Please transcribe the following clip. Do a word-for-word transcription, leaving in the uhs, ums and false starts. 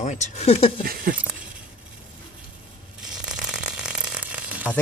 Right. I think.